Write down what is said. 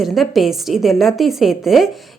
இருந்த பேஸ்ட், இது எல்லாத்தையும் சேர்த்து.